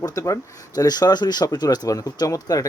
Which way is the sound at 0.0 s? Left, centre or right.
Left.